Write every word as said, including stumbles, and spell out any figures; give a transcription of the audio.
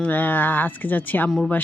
আজকে যাচ্ছি আম্মুর বাসায়।